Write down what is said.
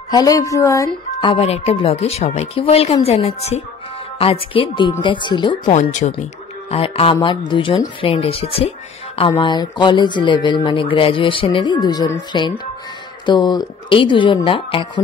Hello everyone, আবার একটা ব্লগে সবাইকে welcome জানাচ্ছি। আজকের দিনটা ছিল পঞ্চমী, আর আমার দুজন ফ্রেন্ড এসেছে, আমার কলেজ লেভেল মানে গ্র্যাজুয়েশনেরই দুজন ফ্রেন্ড। তো এই দুজন না এখন।